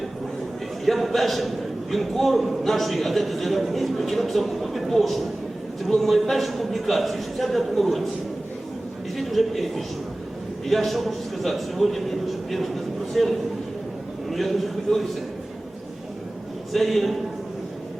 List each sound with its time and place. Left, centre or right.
0.9 s a man's voice: centre
9.1 s a man's voice: centre
16.7 s a man's voice: centre